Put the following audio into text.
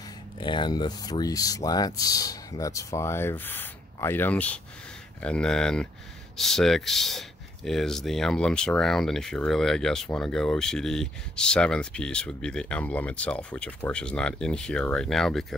And the three slats, that's five items. And then six is the emblem surround. And if you really, I guess, want to go OCD, seventh piece would be the emblem itself, which of course is not in here right now because